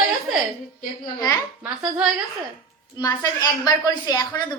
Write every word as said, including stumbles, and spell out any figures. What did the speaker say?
হয়ে গেছে? হ্যাঁ। মাসাজ হয়ে গেছে? মাসাজ একবার করেছি, এখনো।